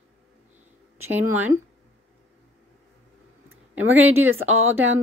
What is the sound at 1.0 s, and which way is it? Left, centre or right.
Speech, centre.